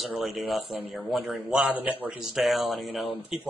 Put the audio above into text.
really do nothing. You're wondering why the network is down, you know, and people